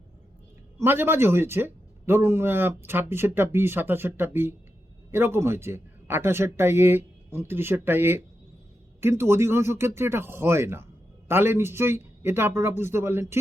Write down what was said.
মাঝে মাঝে হয়েছে, ধরুন 26-এরটা বি, 27-এরটা বি, এরকম হয়েছে, 28-এরটা এ, 29-এরটা এ, কিন্তু অধিকাংশ ক্ষেত্রে এটা হয় না। তাহলে নিশ্চয়ই এটা আপনারা বুঝতে পারলেন। ঠিক।